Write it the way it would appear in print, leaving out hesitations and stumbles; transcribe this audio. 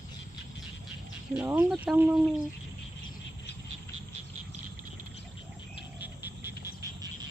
Longé tongongé.